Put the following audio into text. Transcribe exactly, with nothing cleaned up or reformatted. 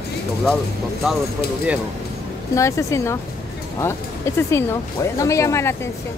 Doblado, tostado del pueblo viejo. No, ese sí no. ¿Ah? Ese sí no. Bueno, no me llama la atención.